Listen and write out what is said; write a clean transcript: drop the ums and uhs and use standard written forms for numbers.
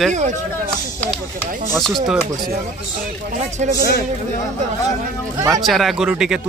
অসুস্থ হয়ে পড়ছে। বাচ্চারা গরুটিকে।